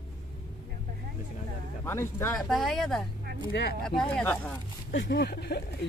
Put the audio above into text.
Manis ndak? Bahaya ta? Enggak. Enggak bahaya ta?